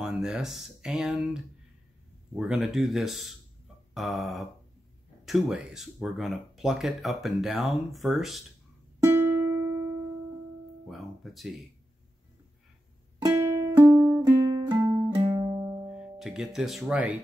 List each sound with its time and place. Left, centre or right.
0.0 s speech: centre
9.0 s music: centre
10.9 s speech: centre
13.2 s music: centre
15.6 s music: centre